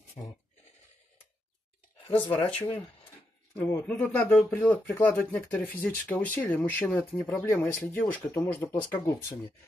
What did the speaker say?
Вот. Разворачиваем. Вот. Ну, тут надо прикладывать некоторые физические усилия. Мужчина — это не проблема. Если девушка, то можно плоскогубцами.